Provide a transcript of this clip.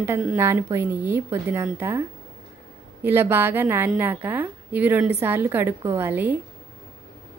నానిపోయినాయి పొద్దునంతా. ఇలా బాగా నానినాక ఇవి 2 సార్లు కడుక్కోవాలి.